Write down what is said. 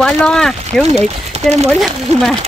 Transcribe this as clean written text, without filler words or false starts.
Qua loa kiểu như vậy. Cho nên mỗi lần mà.